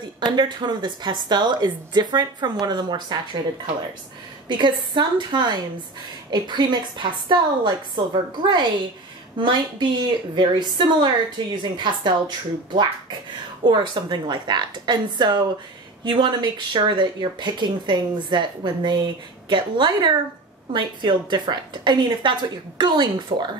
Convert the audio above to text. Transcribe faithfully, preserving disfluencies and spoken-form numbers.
The undertone of this pastel is different from one of the more saturated colors, because sometimes a premixed pastel like silver gray might be very similar to using Pastel True Black or something like that. And so you want to make sure that you're picking things that when they get lighter might feel different. I mean, if that's what you're going for.